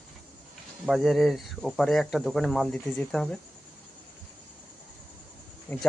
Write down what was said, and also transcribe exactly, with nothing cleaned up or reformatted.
বাজারের ওপারে একটা দোকানে মাল দিতে যেতে হবে।